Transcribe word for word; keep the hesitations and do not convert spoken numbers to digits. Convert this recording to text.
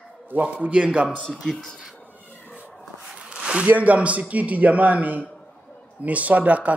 Wa kujenga msikiti. Kujenga msikiti jamani, ni sadaka.